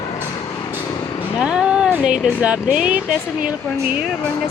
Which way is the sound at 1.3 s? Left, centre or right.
Centre.